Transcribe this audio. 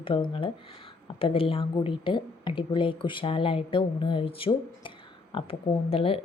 വിഭവങ്ങൾ. അപ്പോൾ ഇതെല്ലാം കൂടിയിട്ട് അടിപൊളിയായി കുശാലായിട്ട് ഊണ് കഴിച്ചു. അപ്പോൾ കൂന്തൽ.